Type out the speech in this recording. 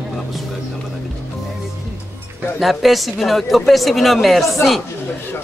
Mpona kosukola bilamba na bino. Napesi bino, topesi bino merci.